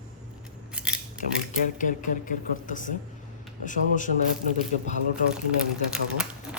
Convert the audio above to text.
কেমন care care care care করতেছে। সমস্যা নাই, আপনাদেরকে ভালোটাও কিনে আমি দেখাবো।